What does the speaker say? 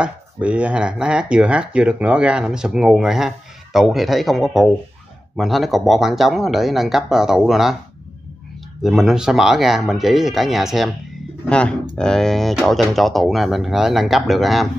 Bị hay là nó hát vừa được nửa ra là nó sụp nguồn rồi ha. Tụ thì thấy không có phù, mình thấy nó còn bộ phận trống để nâng cấp tụ rồi đó. Thì mình sẽ mở ra mình chỉ cho cả nhà xem ha. Chỗ chân chỗ tụ này mình phải nâng cấp được rồi ha.